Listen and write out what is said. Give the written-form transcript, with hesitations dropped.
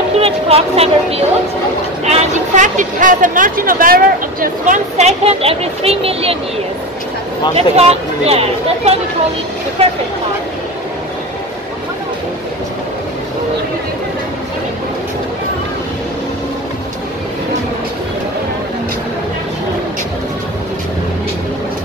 Accurate clocks ever built, and in fact it has a margin of error of just 1 second every 3 million years. That's why we call it the perfect clock.